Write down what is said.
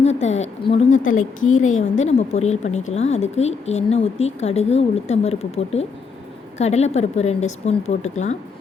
முருங்கைத்தழை கீரையை வந்து நம்ம பொரியல் பண்ணிக்கலாம். அதுக்கு எண்ணெய் ஊற்றி கடுகு, உளுத்தம்பருப்பு போட்டு கடலைப்பருப்பு 2 ஸ்பூன் போட்டுக்கலாம்.